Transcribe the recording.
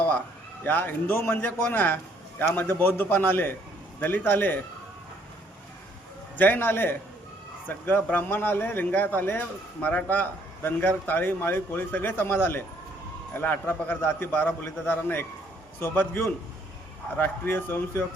या हिंदू म्हणजे कोण आहे? यामध्ये बौद्ध पण आले, दलित आले, जैन आले, सगळं ब्राह्मण आले, लिंगायत आले, मराठा, धनगर, ताळी, माळी, कोळी सगळे समाज आले. याला 18 प्रकार जाती, 12 बलिदारांना एक सोबत घेऊन राष्ट्रीय स्वयंसेवक.